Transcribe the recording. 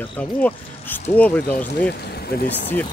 Того, что вы должны донести.